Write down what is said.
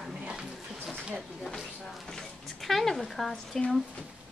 It's kind of a costume.